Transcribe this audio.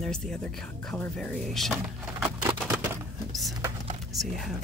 There's the other color variation. Oops. So you have